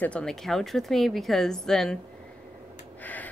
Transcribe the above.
Sits on the couch with me, because then.